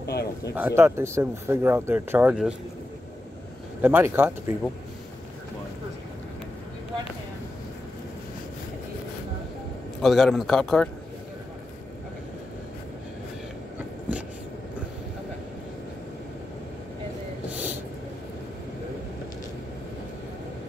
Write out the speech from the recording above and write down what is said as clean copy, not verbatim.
I don't think so. I thought they said we'll figure out their charges. They might have caught the people. We run him. Oh, they got him in the cop car? Okay. And then.